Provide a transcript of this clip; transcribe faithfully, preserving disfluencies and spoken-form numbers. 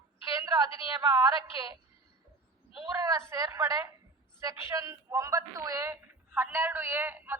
ಕೇಂದ್ರ ಅಧಿನಿಯಮ ಆರಕ್ಕೆ ಮೂರರ ಸೇರ್ಪಡೆ, ಸೆಕ್ಷನ್ ಒಂಬತ್ತು ಎ, ಹನ್ನೆರಡು ಎ.